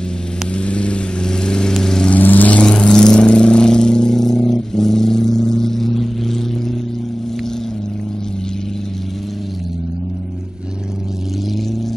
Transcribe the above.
(no speech)